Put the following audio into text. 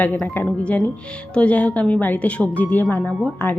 লাগে না কেন কি জানি। তো যাই হোক, আমি বাড়িতে সবজি দিয়ে বানাবো। আর